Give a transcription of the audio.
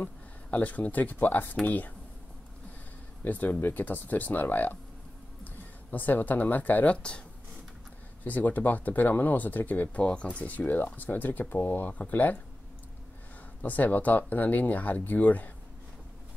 Eller så kan du trykke på F9 hvis du vil bruke tastatursnarveier. Da ser vi at den er merka i rødt. Så hvis vi går tilbake til programmet nå, så trykker vi på, kan si 20 da. Så kan vi trykke på kalkuler. Da ser vi at da er den linja her gul.